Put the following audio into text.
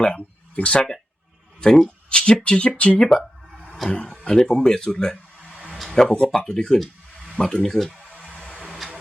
แหลมเสียงแซกอ่ะ เสียงชิบชิบชิบยิบอ่ะ อันนี้ผมเบสสุดเลย แล้วผมก็ปรับตัวนี้ขึ้นปรับตัวนี้ขึ้น